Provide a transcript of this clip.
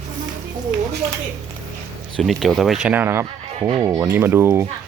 โอ้โหดูสิ สุนิจโจทเว Channel นะครับโอ้วันนี้มาดู